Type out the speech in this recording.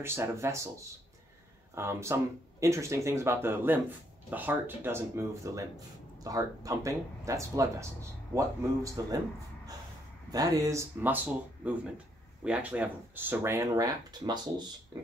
Set of vessels. Some interesting things about the lymph. The heart doesn't move the lymph. The heart pumping, that's blood vessels. What moves the lymph? That is muscle movement. We actually have saran-wrapped muscles.